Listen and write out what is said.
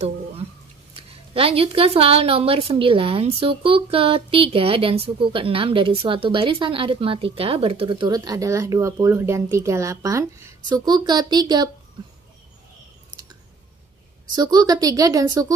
Lanjut ke soal nomor 9, suku ketiga dan suku keenam dari suatu barisan aritmatika berturut-turut adalah 20 dan 38. Suku ketiga dan suku